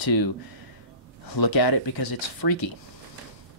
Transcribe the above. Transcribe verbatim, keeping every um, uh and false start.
To look at it because it's freaky.